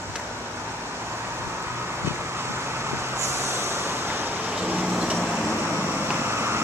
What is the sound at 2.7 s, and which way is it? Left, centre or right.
Vehicle, right.